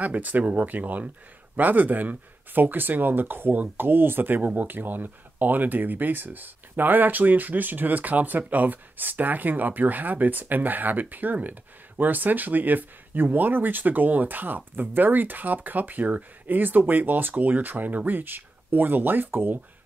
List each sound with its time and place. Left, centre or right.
0.0 s speech: right